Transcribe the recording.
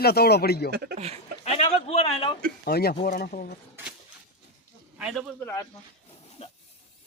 એટલે તવડો પડી ગયો. આ નાખો ફુવારા, અહીં લાવો. અહીંયા ફુવારા નાખો. અહીં દબો પેલા હાથમાં.